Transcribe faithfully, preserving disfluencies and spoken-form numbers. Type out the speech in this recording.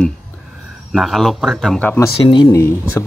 Nah, kalau peredam kap mesin ini.